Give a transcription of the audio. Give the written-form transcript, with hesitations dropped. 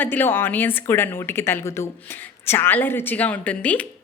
మధ్యలో ఆనియన్స్ కూడా నోటికి తగులుతూ చాలా రుచిగా ఉంటుంది.